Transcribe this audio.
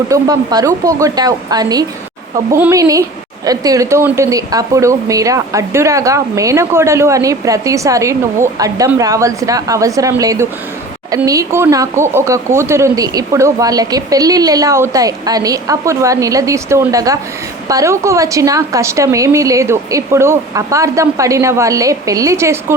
కుటుంబం పరువు పోగొట్టావు అని భూమిని తిడుతూ ఉంటుంది. అప్పుడు మీరా అడ్డురాగా, మేనకోడలు అని ప్రతిసారి నువ్వు అడ్డం రావాల్సిన అవసరం లేదు. నీకు నాకు ఒక కూతురుంది, ఇప్పుడు వాళ్ళకి పెళ్ళిళ్ళు ఎలా అవుతాయి అని అపూర్వ నిలదీస్తూ ఉండగా, పరువుకు వచ్చిన కష్టమేమీ లేదు, ఇప్పుడు అపార్థం పడిన వాళ్ళే పెళ్ళి చేసుకు.